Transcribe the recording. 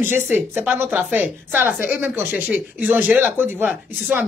MGC, c'est pas notre affaire. Ça là, c'est eux-mêmes qui ont cherché. Ils ont géré la Côte d'Ivoire. Ils se sont